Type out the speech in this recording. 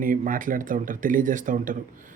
మాట్లాడుతూ ఉంటారు, తెలియజేస్తూ ఉంటారు.